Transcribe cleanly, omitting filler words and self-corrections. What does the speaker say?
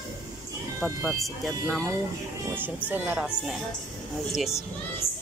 По 21. В общем, цены разные здесь.